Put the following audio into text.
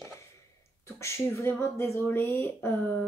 Donc je suis vraiment désolée.